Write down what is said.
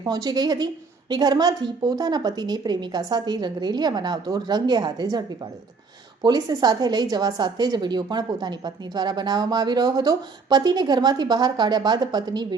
પહોંચી ગઈ હતી. એ ઘરમાંથી પોતાના પતિને પ્રેમિકા સાથે રંગરેલિયા મનાવતો રંગે હાથે ઝડપી પાડ્યો હતો. પોલીસને સાથે લઈ જવા સાથે જ વિડીયો પણ પોતાની પત્ની દ્વારા બનાવવામાં આવી રહ્યો હતો. પતિને ઘરમાંથી બહાર કાઢ્યા બાદ પત્ની.